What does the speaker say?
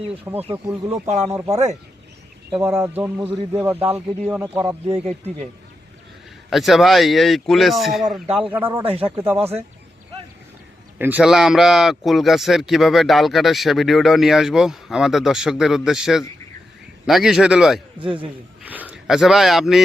সমস্ত কুলগুলো পাড়ানোর পরে এবার আর জন মজুরি দিয়ে এবার ডাল কেটে মানে করাত দিয়ে কেটে। আচ্ছা ভাই, এই কুলের আবার ডাল কাটারও একটা হিসাব কিতাব আছে। ইনশাল্লাহ আমরা কুল গাছের কিভাবে ডাল কাটে সে ভিডিওটাও নিয়ে আসবো আমাদের দর্শকদের উদ্দেশ্যে, নাকি শহীদুল ভাই? জি জি জি। আচ্ছা ভাই, আপনি।